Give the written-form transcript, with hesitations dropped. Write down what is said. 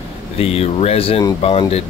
The resin bonded